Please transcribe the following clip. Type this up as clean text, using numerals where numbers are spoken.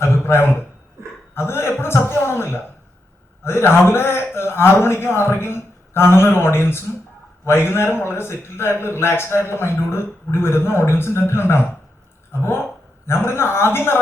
അഭിപ്രായമുണ്ട്. അത് എപ്പോഴും സത്യമാണമെന്നില്ല. അത് രാവിലെ 6 മണിക്കും 6:30-ക്കും കാണുന്ന ഒരു ഓഡിയൻസും വൈകുന്നേരം വളരെ സെറ്റിൽഡ് ആയിട്ടുള്ള റിലാക്സ്ഡ് ആയിട്ടുള്ള മൈൻഡോട് കൂടി വരുന്ന ഓഡിയൻസും രണ്ട് രണ്ടാണ്. അപ്പോൾ ഞാൻ പറയുന്ന ആദ്യം.